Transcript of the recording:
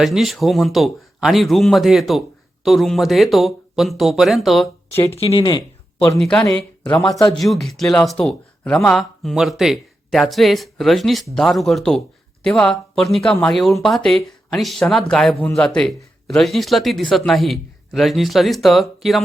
रजनीश हो म्हणतो आणि रूममध्ये येतो. तो रूममध्ये येतो, पण तोपर्यंत चेटकिनीने, पर्णिकाने रमाचा जीव घेतलेला असतो. रमा मरते. त्याच वेळेस रजनीश दार उघडतो, तेव्हा पर्णिका मागे वळून पाहते आणि क्षणात गायब होऊन जाते. रजनीशला ती दिसत नाही. रजनीशला दिसतं की रमा.